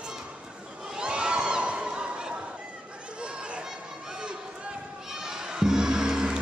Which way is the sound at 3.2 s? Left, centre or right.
Right.